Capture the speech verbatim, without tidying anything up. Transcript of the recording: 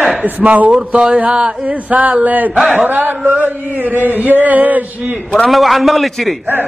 Ismahuurtoy ha ishaleyn, horaa loo yidhi yeeshi. War anna waxaan maqli jiray.